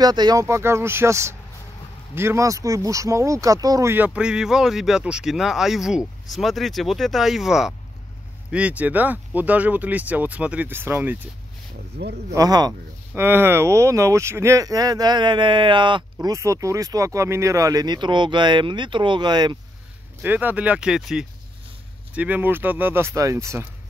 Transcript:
Ребята, я вам покажу сейчас германскую бушмалу, которую я прививал, ребятушки, на айву. Смотрите, вот это айва. Видите, да? Вот даже вот листья, вот смотрите, сравните. Ага. Ага, о, не, руссо, туристу акваминерале, не трогаем, не трогаем. Это для Кети. Тебе, может, одна достанется.